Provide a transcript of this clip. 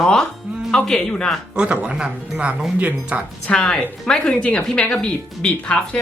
นาะเอาเก๋อยู่นะ เออแต่ว่าน้ำต้องเย็นจัด ใช่ ไม่คือจริงๆอ่ะพี่แม็กก็บีบพัฟใช่